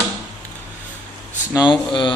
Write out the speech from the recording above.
So now